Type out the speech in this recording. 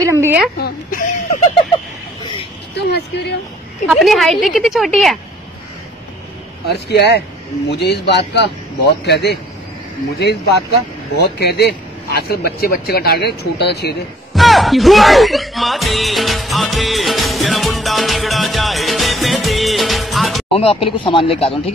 लंबी है। हाँ। तुम हंस क्यों रहे हो? अपनी हाइट देख कितनी छोटी है। अर्ज किया है, मुझे इस बात का बहुत खेद है, मुझे इस बात का बहुत खेद है, आजकल बच्चे बच्चे का टारगेट छोटा सा छेद है। मैं आपके लिए कुछ सामान लेकर आता हूँ, ठीक है?